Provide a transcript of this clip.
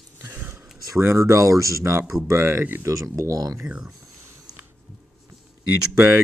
$300 is not per bag. It doesn't belong here. Each bag